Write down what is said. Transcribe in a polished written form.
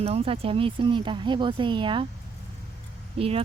농사 재미있습니다. 해보세요. 이렇게.